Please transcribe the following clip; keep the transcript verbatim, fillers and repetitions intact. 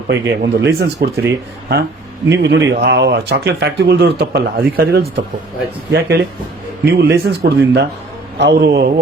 ರೂಪಾಯಿಗೆ ಒಂದು ಲೈಸೆನ್ಸ್ ಕೊಡ್ತೀರಿ. ಹಾಂ, ನೀವು ನೋಡಿ, ಆ ಚಾಕ್ಲೇಟ್ ಫ್ಯಾಕ್ಟ್ರಿಗಳ್ದವ್ರು ತಪ್ಪಲ್ಲ, ಅಧಿಕಾರಿಗಳದ್ದು ತಪ್ಪು. ಯಾಕೆ ಹೇಳಿ? ನೀವು ಲೈಸೆನ್ಸ್ ಕೊಡೋದ್ರಿಂದ ಅವರು.